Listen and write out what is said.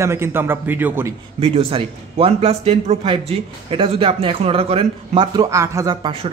দামে কিন্তু আমরা ভিডিও করি, ভিডিও সারি। OnePlus 10 Pro 5G, এটা যদি আপনি এখন অর্ডার করেন মাত্র 8,500।